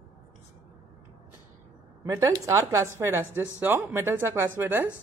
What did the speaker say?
Metals are classified as, just saw, metals are classified as